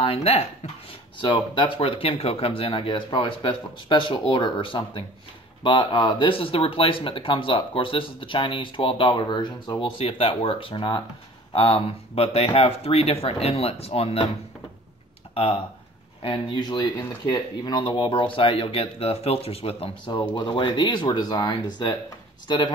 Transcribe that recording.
That. So that's where the Kymco comes in, I guess. Probably special order or something. But this is the replacement that comes up. Of course, this is the Chinese $12 version, so we'll see if that works or not. But they have three different inlets on them. And usually in the kit, even on the Walbro site, you'll get the filters with them. So the way these were designed is that instead of